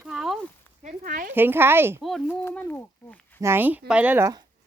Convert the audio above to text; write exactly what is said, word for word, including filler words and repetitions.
เขา เห็นไผ เห็นใคร พูดมูมันหู ไหนไปแล้วเหรอ?